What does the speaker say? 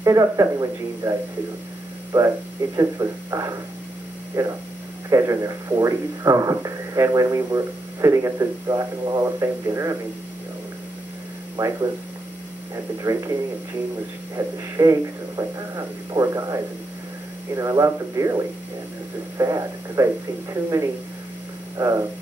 It upset me when Gene died too, but it just was, you know, these guys are in their 40s. Oh. And when we were sitting at the Rock and Roll Hall of Fame dinner, I mean, you know, Mike had been drinking, and Gene had the shakes, and it was like, ah, these poor guys. And, you know, I loved them dearly, and it was just sad, because I had seen too many